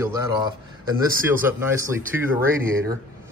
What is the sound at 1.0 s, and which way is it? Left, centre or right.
A man's voice, centre.